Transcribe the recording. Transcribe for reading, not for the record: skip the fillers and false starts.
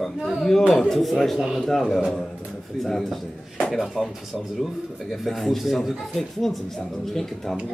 יא, תרל"ד. געווען א תלמיד פון סאנזער רב? ער פלעגט פארן צום סאנזער רב? ער פלעגט פארן צום סאנזער רב, נישט געווען קיין תלמיד.